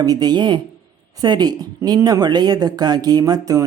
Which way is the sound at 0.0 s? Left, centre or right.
Right.